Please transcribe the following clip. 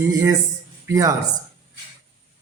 S Pearce.